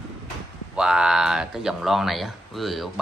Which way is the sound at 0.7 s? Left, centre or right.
Centre.